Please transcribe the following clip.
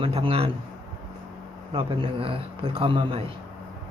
มันทำงาน รอแป๊บหนึ่งเปิดคอมมาใหม่